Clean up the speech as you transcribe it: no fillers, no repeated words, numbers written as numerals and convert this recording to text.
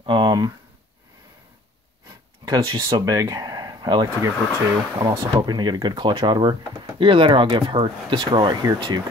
Because she's so big, I like to give her two. I'm also hoping to get a good clutch out of her. Either that or I'll give her this girl right here two,